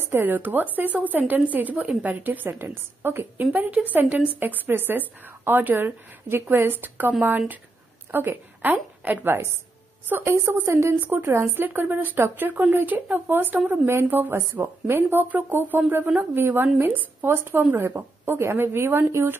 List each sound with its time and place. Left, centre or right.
0.0 s a woman's voice: right
11.0 s a woman's voice: right